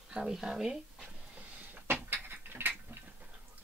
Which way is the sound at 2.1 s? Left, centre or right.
Right.